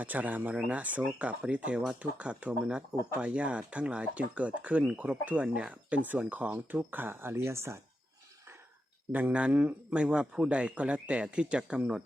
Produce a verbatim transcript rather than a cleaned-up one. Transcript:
ชรามรณะโสกปริเทวทุกขโทมนัสอุปายาสทั้งหลายจึงเกิดขึ้นครบถ้วนเนี่ยเป็นส่วนของทุกขอริยสัจ ดังนั้นไม่ว่าผู้ใดก็แล้วแต่ที่จะกำหนด